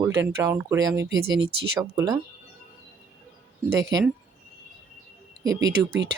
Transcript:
Golden brown করে আমি ভেজে নিচ্ছি সবগুলা। দেখেন, এপিট উপিট।